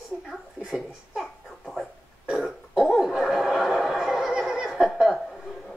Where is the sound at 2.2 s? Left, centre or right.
Centre.